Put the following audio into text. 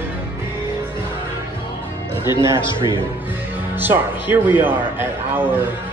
I didn't ask for you. Sorry, here we are at our